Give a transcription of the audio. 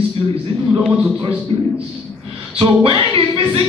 Spirits. People don't want to touch spirits. So when the physical